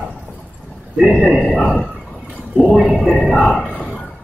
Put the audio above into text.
停車駅は大井センター。